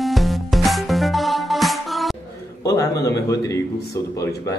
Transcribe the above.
Olá, meu nome é Rodrigo, sou do Polo de